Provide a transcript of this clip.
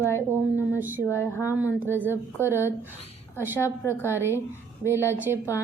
ओम नमः शिवाय हा मंत्र जप करत अशा प्रकारे बेलाचे पान.